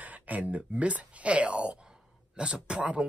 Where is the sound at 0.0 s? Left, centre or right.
Right.